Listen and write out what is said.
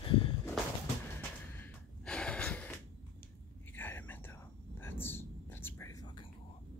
You gotta admit though, that's pretty fucking cool.